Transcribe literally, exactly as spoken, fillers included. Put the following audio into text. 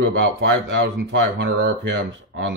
About five thousand five hundred R P Ms on